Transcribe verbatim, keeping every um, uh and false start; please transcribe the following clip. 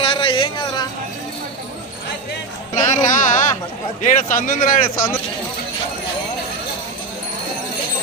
రా, ఏం కాదురా, రా రా. ఈడ సందుందిరా, ఈడ సందు.